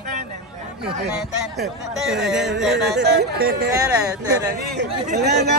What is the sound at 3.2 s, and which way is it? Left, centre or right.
Speech, right.